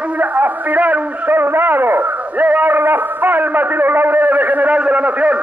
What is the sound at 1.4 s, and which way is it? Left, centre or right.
A man's voice, right.